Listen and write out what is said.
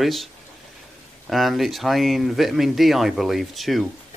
And it's high in vitamin D, I believe, too.